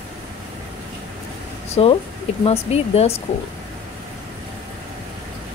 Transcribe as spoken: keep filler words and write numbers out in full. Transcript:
So it must be the school.